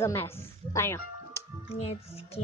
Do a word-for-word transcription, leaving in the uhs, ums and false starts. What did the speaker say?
A mess. I know. It's